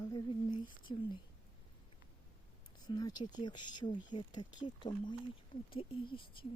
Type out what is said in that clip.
Але він не їстівний. Значить, якщо є такі, то мають бути і їстівні.